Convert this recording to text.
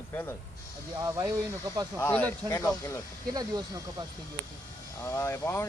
પહેલો જ. હજી આ વાયોઈનો કપાસનો પહેલો જ છંટકાવ. પહેલો જ. કેટલા દિવસનો કપાસ થઈ ગયો છે? હા, એ.